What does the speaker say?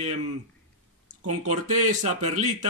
Con corteza, perlita.